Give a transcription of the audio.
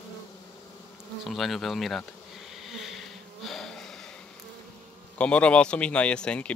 Som za ňu veľmi rád. Komoroval som ich na jeseň, keby